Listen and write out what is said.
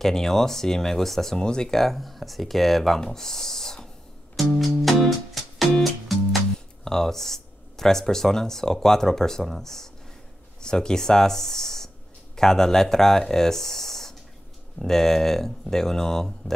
Kenny Oz y me gusta su música, así que vamos. Oh, tres personas o cuatro personas. So quizás cada letra es de uno.